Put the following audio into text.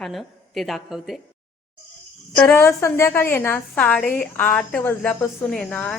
खाणं ते दाखवते. तर संध्याकाळी आहे ना 8:30 वाजल्यापासून आहे ना.